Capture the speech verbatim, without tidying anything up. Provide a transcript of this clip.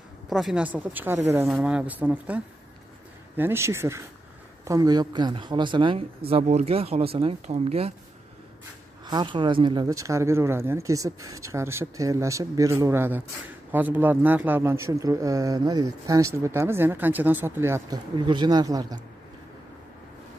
Профнастил qilib chiqarib beradi mana mana bu stanokdan. Ya'ni shifer tomga yopgan, xohlasalang забор ga, xohlasalang tomga har xil razmerlarda chiqarib beraveradi. Ya'ni kesib chiqarishib, tayyorlashib berilaveradi. Hozir bular narxlar bilan tushuntirib, e, nima deydi, tanishtirib o'tamiz. Ya'ni qanchadan sotilyapti ulgurji narxlarda.